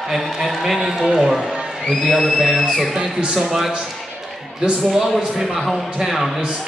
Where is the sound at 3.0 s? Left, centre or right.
Centre.